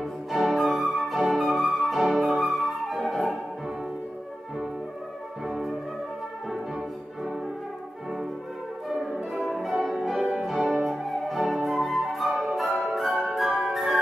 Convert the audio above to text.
(no speech)